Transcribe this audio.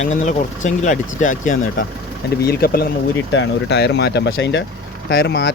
അങ്ങനെ കുറച്ചെങ്കിലും അടിച്ചിട്ടാക്കിയാണ് കേട്ടോ. അതിന്റെ വീൽ കപ്പെല്ലാം നമ്മൾ ഊരിട്ടാണ് ഒരു ടയർ മാറ്റാം. പക്ഷേ അതിന്റെ ടയർ.